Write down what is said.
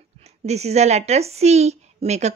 This is a letter C. Make a